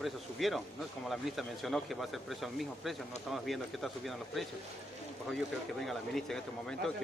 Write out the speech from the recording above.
Precios subieron, no es como la ministra mencionó que va a ser precio al mismo precio, no estamos viendo que está subiendo los precios. Por eso yo creo que venga la ministra en este momento.